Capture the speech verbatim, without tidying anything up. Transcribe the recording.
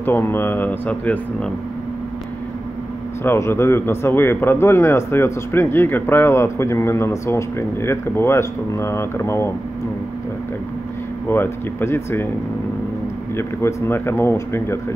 Потом, соответственно, сразу же дают носовые продольные, остается шпринг, и, как правило, отходим мы на носовом шпринге. Редко бывает, что на кормовом. Ну, как бы, бывают такие позиции, где приходится на кормовом шпринге отходить.